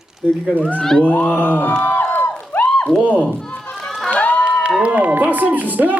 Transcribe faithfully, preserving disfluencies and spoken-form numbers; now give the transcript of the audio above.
네, 여기까지 하겠습니다. 와. 와. 와. 박수 한번 주세요.